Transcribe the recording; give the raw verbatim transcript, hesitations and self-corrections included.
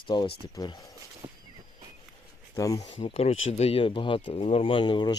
Осталось тепер. Там, ну, короче, дає багато нормальний врожай.